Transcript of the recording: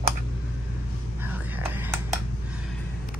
Okay.